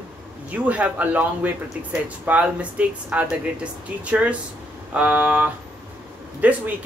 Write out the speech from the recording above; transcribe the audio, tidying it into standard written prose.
You have a long way, Pratik Sehajpal. Mistakes are the greatest teachers. This weekend.